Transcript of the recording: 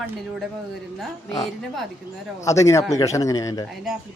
മണ്ണിലൂടെ പകരുന്ന വേരിനെ ബാധിക്കുന്ന രോഗം. അതെങ്ങനെയാണ് ആപ്ലിക്കേഷൻ എങ്ങനെയാണ് അതിൻ്റെ? അതിന്റെ?